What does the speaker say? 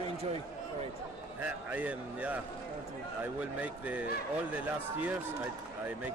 Enjoy for it. I am, yeah. I will make all the last years. I make.